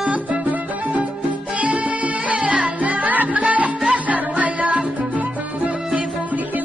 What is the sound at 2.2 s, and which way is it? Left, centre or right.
Music, right.